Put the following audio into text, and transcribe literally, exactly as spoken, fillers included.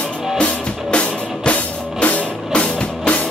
(no speech)